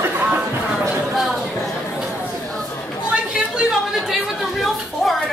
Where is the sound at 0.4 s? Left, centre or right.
Centre.